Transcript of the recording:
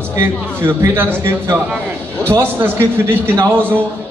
Das gilt für Peter, das gilt für Thorsten, das gilt für dich genauso.